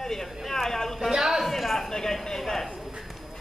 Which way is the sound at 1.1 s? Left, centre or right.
Centre.